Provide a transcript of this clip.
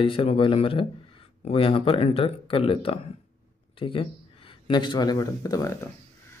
Register mobile number है वो यहाँ पर एंटर कर लेता हूँ। ठीक है, नेक्स्ट वाले बटन पे दबा देता हूँ।